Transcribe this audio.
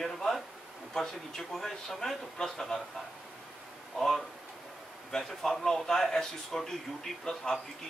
बार ऊपर से नीचे को है इस समय, तो प्लस लगा रखा है। और वैसे फार्मूला होता है S equal to U T plus half G T।